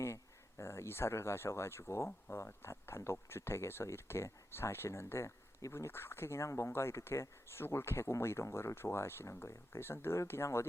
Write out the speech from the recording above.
이사를 가셔가지고 단독 주택에서 이렇게 사시는데 이분이 그렇게 그냥 뭔가 이렇게 쑥을 캐고 뭐 이런 거를 좋아하시는 거예요. 그래서 늘 그냥 어디